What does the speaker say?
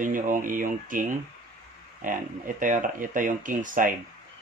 Yung iyong king. Ayan, ito yung king side.